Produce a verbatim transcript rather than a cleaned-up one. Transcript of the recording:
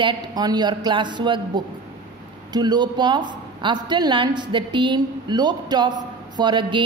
That on your classwork book. To lope off. After lunch, the team loped off for a game.